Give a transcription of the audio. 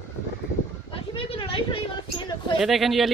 ये देखें जी।